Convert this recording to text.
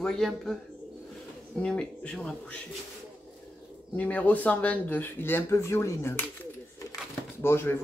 Voyez un peu? Je vais me rapprocher. Numéro 122. Il est un peu violine. Bon, je vais vous